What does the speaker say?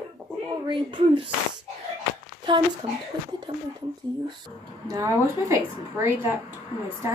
Glory Bruce. Time has come to put the tumbling to use. Now I wash my face and pray that my